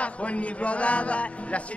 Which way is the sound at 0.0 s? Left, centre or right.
Left.